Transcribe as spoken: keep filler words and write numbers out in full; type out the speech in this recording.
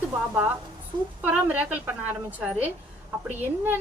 பாபா சூப்பரா மிராக்கல் பண்ண ஆரம்பிச்சாரு. அப்படி என்ன?